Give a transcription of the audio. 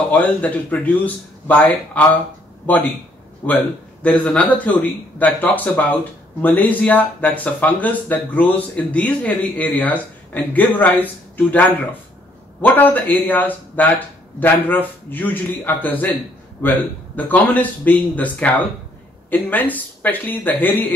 Oil that is produced by our body. Well, there is another theory that talks about Malassezia, that's a fungus that grows in these hairy areas and give rise to dandruff. What are the areas that dandruff usually occurs in? Well, the commonest being the scalp. In men, especially the hairy